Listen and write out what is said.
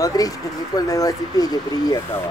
Смотрите, Николь на велосипеде приехала.